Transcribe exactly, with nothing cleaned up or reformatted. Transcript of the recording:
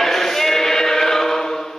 Still.